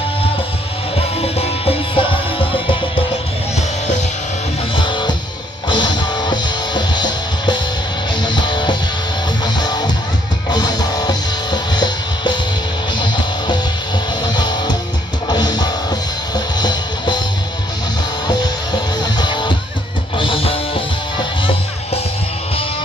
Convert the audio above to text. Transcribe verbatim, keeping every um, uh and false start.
(no speech)